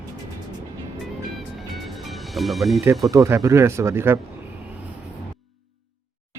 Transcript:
สำหรับวันนี้เทพโฟโต้ไทยไปเรื่อยสวัสดีครับ